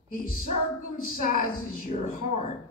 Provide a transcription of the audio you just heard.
He circumcises your heart.